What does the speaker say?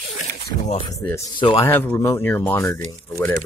Let's go off of this. So I have a remote near monitoring.